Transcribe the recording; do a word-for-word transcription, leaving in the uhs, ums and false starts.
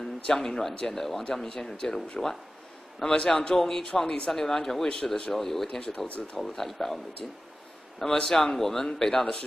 江民软件的王江民先生借了五十万。那么像周鸿祎创立三六零安全卫士的时候，有位天使投资投了他一百万美金。那么像我们北大的师。